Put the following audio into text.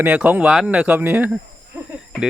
เนี่ยของหวานนะครับเนี่ย